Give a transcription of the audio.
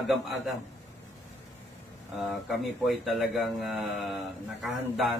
Agam-agam. Kami po ay talagang nakahanda.